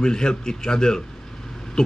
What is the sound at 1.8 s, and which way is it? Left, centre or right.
Owl, centre.